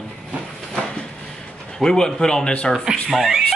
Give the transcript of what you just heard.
We wasn't put on this earth for smarts.